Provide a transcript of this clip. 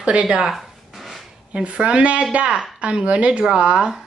Put a dot. And from that dot, I'm going to draw